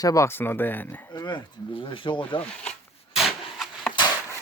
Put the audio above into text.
Baksın o da yani. Evet. Biz işte hocam.